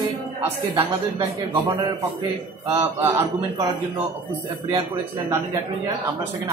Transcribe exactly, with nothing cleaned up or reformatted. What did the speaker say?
আজকে বাংলাদেশ ব্যাংকের গভর্নরের পক্ষে আর্গুমেন্ট করার জন্য প্রেয়ার করেছিলেন learned attorney general. আমরা সেখানে।